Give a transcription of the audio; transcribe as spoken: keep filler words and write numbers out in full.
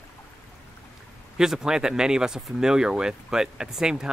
Here's a plant that many of us are familiar with, but at the same time,